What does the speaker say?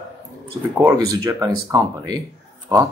So the Korg is a Japanese company, but